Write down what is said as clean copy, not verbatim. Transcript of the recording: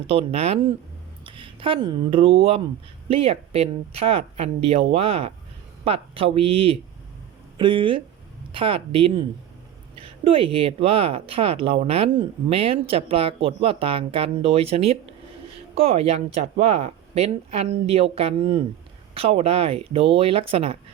ต้นนั้น ท่านรวมเรียกเป็นธาตุอันเดียวว่า ปฐวี หรือธาตุดิน ด้วยเหตุว่าธาตุเหล่านั้นแม้นจะปรากฏว่าต่างกันโดยชนิด ก็ยังจัดว่าเป็นอันเดียวกันเข้าได้โดยลักษณะ